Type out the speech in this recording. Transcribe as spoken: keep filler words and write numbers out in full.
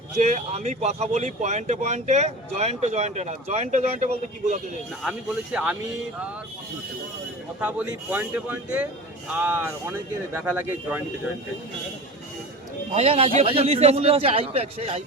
যে আমি কথা বলি পয়েন্টে পয়েন্টে, জয়েন্টে জয়েন্টে না। জয়েন্টে জয়েন্টে বলতে কি বোঝাতে চাইছেন? না, আমি বলেছি আমি কথা বলি পয়েন্টে পয়েন্টে, আর অনেকের ব্যথা লাগে জয়েন্টে জয়েন্টে। ভাইজান, আজকে পুলিশ তৃণমূলের যে আইপ্যাক, সেই।